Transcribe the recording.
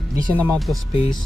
Decent amount of space.